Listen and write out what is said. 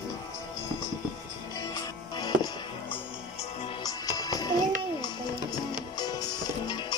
Tingnan natin.